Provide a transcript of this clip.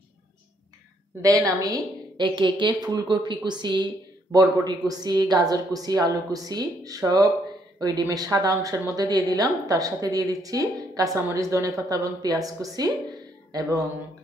দেন আমি একে একে ফুলকপি কুচি, বরবটি কুচি, গাজর কুচি, আলু কুচি সব ওই ডিমের সাদা অংশের মধ্যে দিয়ে দিলাম। তার সাথে দিয়ে দিচ্ছি কাঁচামরিচ, ধনেপাতা এবং পেঁয়াজ কুচি এবং